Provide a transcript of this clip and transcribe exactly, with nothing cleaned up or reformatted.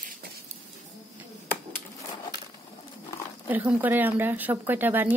এরকম করে আমরা সব কয়টা বানিয়ে।